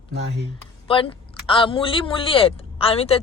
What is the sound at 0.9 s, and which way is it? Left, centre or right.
Speech, centre.